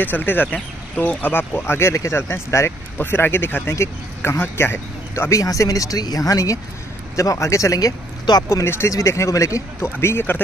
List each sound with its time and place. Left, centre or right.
0.0 s speech: left
5.4 s speech: left
8.5 s speech: left
9.9 s speech: left